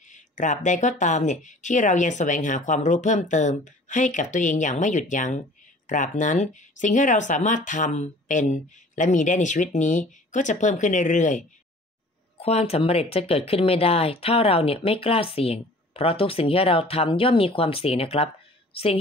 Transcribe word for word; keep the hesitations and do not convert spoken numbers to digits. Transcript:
ตราบใดก็ตามเนี่ยที่เรายังแสวงหาความรู้เพิ่มเติมให้กับตัวเองอย่างไม่หยุดยั้งตราบนั้นสิ่งที่เราสามารถทำเป็นและมีได้ในชีวิตนี้ก็จะเพิ่มขึ้นเรื่อยๆ ความสำเร็จจะเกิดขึ้นไม่ได้ ถ้าเราเนี่ยไม่กล้าเสี่ยง เพราะทุกสิ่งที่เราทำย่อมมีความเสี่ยงนะครับ สิ่ง